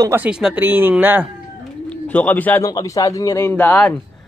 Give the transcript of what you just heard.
Kasi is na training na. So kabisadong kabisado niya na yung daan.